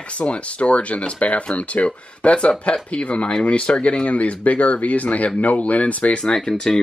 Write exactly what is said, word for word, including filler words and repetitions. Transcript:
Excellent storage in this bathroom too. That's a pet peeve of mine when you start getting in these big R Vs and they have no linen space, and that continues.